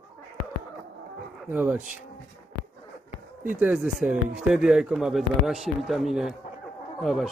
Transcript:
Zobacz. I to jest deserek. Wtedy jajko ma B12 witaminę. Zobacz.